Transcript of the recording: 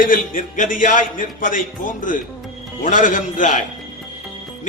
நிர்கதியாய் நிற்பதைப் போன்று உணர்கின்றாய்.